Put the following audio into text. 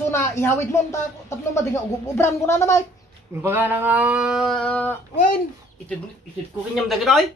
Na ihawid mo ta tapno madi nga ubran ko na namay. Imbaga na nga. Wen. Itid ko kinyam dagitoy.